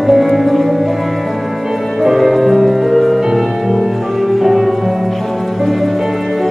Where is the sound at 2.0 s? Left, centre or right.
Centre.